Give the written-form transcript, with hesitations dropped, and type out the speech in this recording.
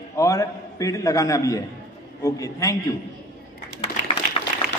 और पेड़ लगाना भी है। Okay, thank you.